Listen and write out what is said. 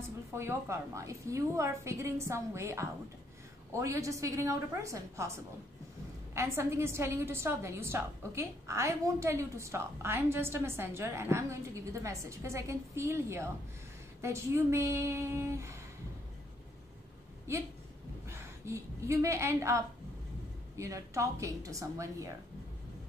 For your karma. If you are figuring some way out, or you're just figuring out a person, possible, and something is telling you to stop, then you stop, okay? I won't tell you to stop. I'm just a messenger and I'm going to give you the message, because I can feel here that you may end up, you know, talking to someone here.